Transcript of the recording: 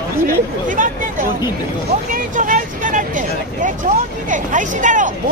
決まってんだよ。保健所廃止じゃなくて、長期で廃止だろ。